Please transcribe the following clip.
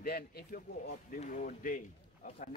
Then if you go up the road there, up on